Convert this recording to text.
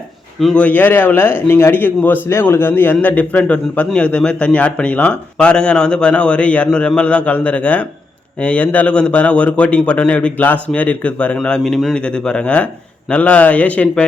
உங்கள் ஏரியாவில் நீங்கள் அடிக்கும் போஸ்லேயே உங்களுக்கு வந்து எந்த டிஃப்ரெண்ட் வருதுன்னு பார்த்து நீங்கள் அதுக்கு மாதிரி தண்ணி ஆட் பண்ணிக்கலாம். பாருங்கள், நான் வந்து பார்த்தீங்கன்னா ஒரு 200 ml தான் கலந்துருக்கேன். எந்த அளவுக்கு வந்து பார்த்தீங்கன்னா ஒரு கோட்டிங் போட்டோன்னே எப்படி கிளாஸ் மாரி இருக்குது பாருங்கள். நல்லா மினு மினுன்னு தெரியுது பாருங்கள். நல்லா ஏஷியன்.